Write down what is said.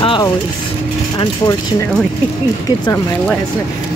Always, unfortunately, he gets on my last night.